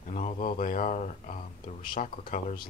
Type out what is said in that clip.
And although they are the Chakra colors,